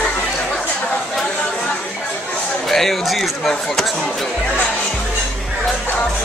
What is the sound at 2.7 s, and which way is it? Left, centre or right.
Speech, centre.